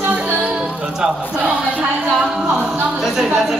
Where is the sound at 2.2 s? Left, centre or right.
Centre.